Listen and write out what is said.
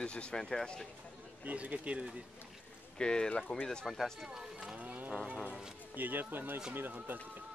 This is fantastic. ¿Y eso qué quiere decir? Que la comida es fantástica. Ah. Y allá pues no hay comida fantástica.